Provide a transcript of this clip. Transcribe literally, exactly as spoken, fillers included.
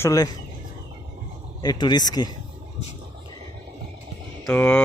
আসলে একটু রিস্কি। তো।